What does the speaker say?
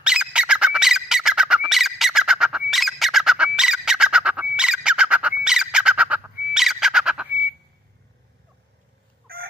(no speech)